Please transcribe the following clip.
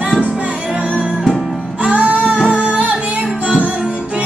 Bounce right up. Oh, miracles.